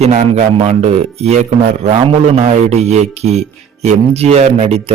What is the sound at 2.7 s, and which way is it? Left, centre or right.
Speech, right.